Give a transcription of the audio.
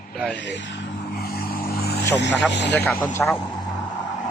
ได้ ชมนะครับบรรยากาศตอนเช้า